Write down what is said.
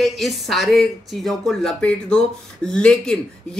इस सारे चीजों को लपेट दो, लेकिन।